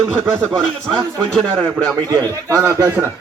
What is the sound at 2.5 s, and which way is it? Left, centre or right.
Speech, right.